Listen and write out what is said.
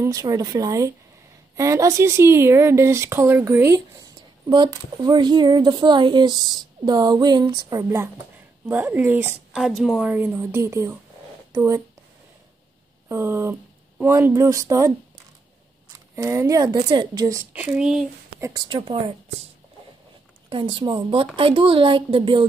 For the fly. And as you see here, this is color gray, but over here the fly is, the wings are black, but at least adds more, you know, detail to it. One blue stud, and yeah, that's it. Just three extra parts. Kind of small, but I do like the build.